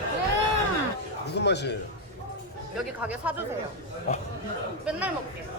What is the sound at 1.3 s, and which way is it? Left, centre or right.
Speech, left.